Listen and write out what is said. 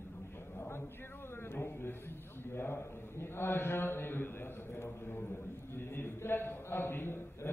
Donc de Sicilia est né à Agen et le père s'appelle Angelo de la Vie. Il est né le 4 avril.